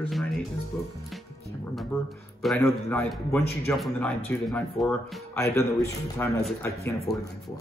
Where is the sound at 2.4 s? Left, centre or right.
Centre.